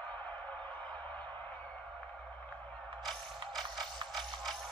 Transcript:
(no speech)